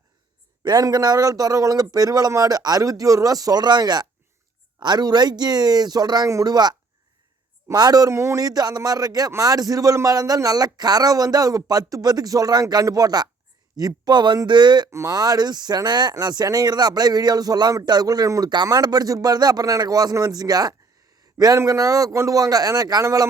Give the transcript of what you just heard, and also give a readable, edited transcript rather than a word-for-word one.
வேணுங்கிறவர்கள் தொடர்பு கொள்ளுங்க. பெருவள மாடு 61 ரூபா சொல்கிறாங்க. 60 ரூபாய்க்கு சொல்கிறாங்க முடிவா. மாடு ஒரு 3 ஈத்து அந்த மாதிரி இருக்குது. மாடு சிறுபல் மாடு இருந்தாலும் நல்லா கரை வந்து அவங்க 10 10க்கு சொல்கிறாங்க கன்று போட்டால். இப்போ வந்து மாடு செனை, நான் செனைங்கிறத அப்படியே வீடியோவில் சொல்லாமல் விட்டு அதுக்குள்ளே 2-3 கமாண்டை படிச்சிருப்பாரு. அப்புறம் எனக்கு யோசனை வந்துச்சுங்க. வேணுங்கிறவங்க கொண்டு போங்க. ஏன்னா கனவள.